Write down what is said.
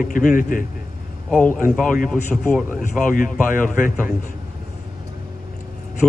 Community, all invaluable support that is valued by our veterans. So.